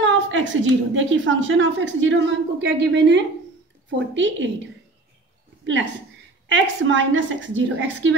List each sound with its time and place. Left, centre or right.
0.0 s a woman's voice: right
6.5 s a woman's voice: right